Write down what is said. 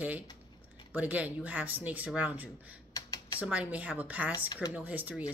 Okay? But again, you have snakes around you. Somebody may have a past criminal history.